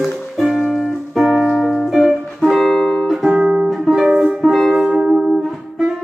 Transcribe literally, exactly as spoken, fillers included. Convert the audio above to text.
(no speech)